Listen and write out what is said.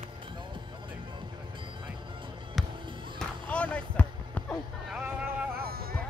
Oh, nice serve.